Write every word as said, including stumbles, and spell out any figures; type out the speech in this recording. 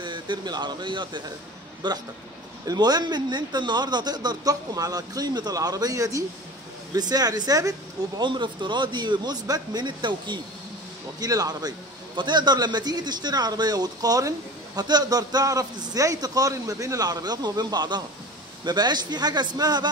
ترمي العربية ت- براحتك. المهم ان انت النهارده تقدر تحكم على قيمة العربية دي بسعر ثابت وبعمر افتراضي مثبت من التوكيل، وكيل العربية. فتقدر لما تيجي تشتري عربية وتقارن، هتقدر تعرف إزاي تقارن ما بين العربيات وما بين بعضها. ما بقاش في حاجة اسمها بقى.